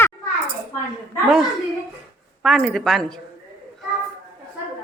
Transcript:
बस, पाणी दे पाणी.